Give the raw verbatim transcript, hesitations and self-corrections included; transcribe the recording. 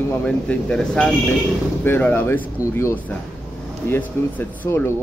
Sumamente interesante, pero a la vez curiosa. Y es que un sexólogo